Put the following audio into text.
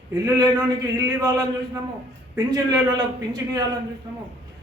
ఇల్లు లేనోనికి ఇల్లు ఇవ్వాలని చూసినాము, పింఛన్ లేని వాళ్ళకు పింఛన్ ఇవ్వాలని చూసినాము.